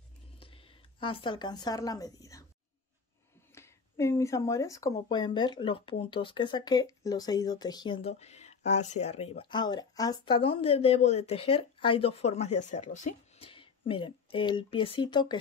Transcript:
Hasta alcanzar la medida. Bien, mis amores, como pueden ver, los puntos que saqué los he ido tejiendo hacia arriba. Ahora, ¿hasta dónde debo de tejer? Hay dos formas de hacerlo, ¿sí? Miren, el piecito que